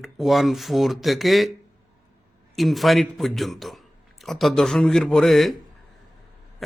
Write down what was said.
14 থেকে ইনফাইনিট পর্যন্ত, অর্থাৎ দশমিকের পরে।